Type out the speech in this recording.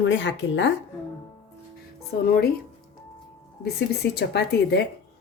ಹುಳಿ ಹಾಕಿಲ್ಲ. ಸೊ ನೋಡಿ, ಬಿಸಿ ಬಿಸಿ ಚಪಾತಿ ಇದೆ.